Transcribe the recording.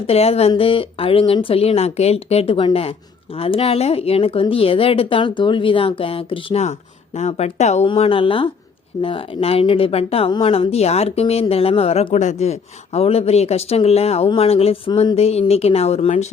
வந்து அழுங்கன்னு சொல்லி நான் கேட்டுக்கொண்டேன். அதனால் எனக்கு வந்து எதை எடுத்தாலும் தோல்வி தான் கிருஷ்ணா. நான் பட்ட அவமானம்லாம், நான் என்னுடைய பட்ட அவமானம் வந்து யாருக்குமே இந்த நிலைமை வரக்கூடாது. அவ்வளோ பெரிய கஷ்டங்களை அவமானங்களை சுமந்து இன்றைக்கி நான் ஒரு மனுஷன்.